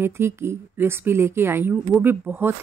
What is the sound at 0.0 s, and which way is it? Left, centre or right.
Speech, right.